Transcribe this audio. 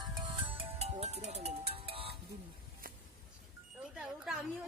ওটা আমিও।